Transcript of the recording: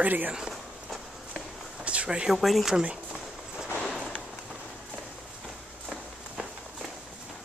Right again. It's right here waiting for me.